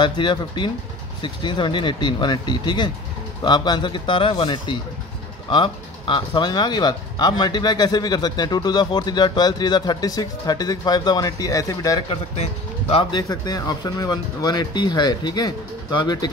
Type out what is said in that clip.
5 3 15 16 17 18 180, ठीक है। तो आपका आंसर कितना आ रहा है 180। तो आप समझ में आ गई बात। आप मल्टीप्लाई कैसे भी कर सकते हैं, 2 2 4 3 12 3 36 36 5 180, ऐसे भी डायरेक्ट कर सकते हैं। तो आप देख सकते हैं ऑप्शन में 180 है, ठीक है। तो आप ये टिक।